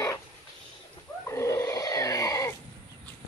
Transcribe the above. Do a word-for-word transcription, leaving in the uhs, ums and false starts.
In the afternoon.